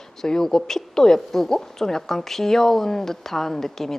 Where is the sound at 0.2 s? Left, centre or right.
Centre.